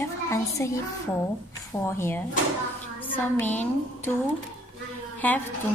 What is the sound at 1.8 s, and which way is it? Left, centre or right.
A woman's voice, centre.